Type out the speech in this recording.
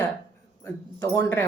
ತೊಗೊಂಡ್ರೆ.